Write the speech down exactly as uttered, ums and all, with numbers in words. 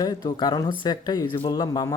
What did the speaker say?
তো কারণ হচ্ছে একটাই, ওই যে বললাম মামা।